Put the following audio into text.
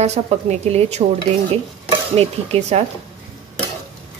सा पकने के लिए छोड़ देंगे मेथी के साथ।